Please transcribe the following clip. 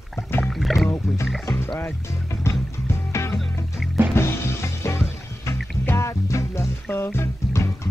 And always right. Got love.